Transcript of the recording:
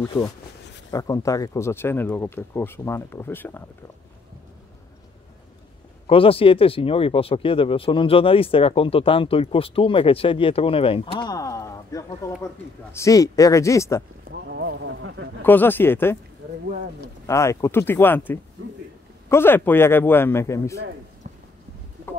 Voluto raccontare cosa c'è nel loro percorso umano e professionale, però. Cosa siete, signori, posso chiedervelo? Sono un giornalista e racconto tanto il costume che c'è dietro un evento. Ah, abbiamo fatto la partita. Sì, è regista. No. Cosa siete? RVM. Ah, ecco, tutti quanti? Tutti. Cos'è poi RVM che mi...